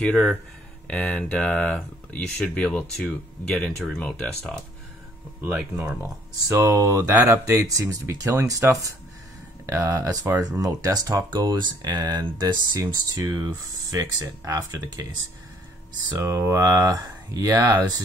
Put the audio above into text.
Computer, and you should be able to get into remote desktop like normal. So that update seems to be killing stuff as far as remote desktop goes, and this seems to fix it after the case. So yeah, this is